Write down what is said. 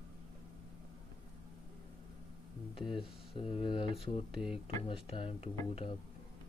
This will also take too much time to boot up.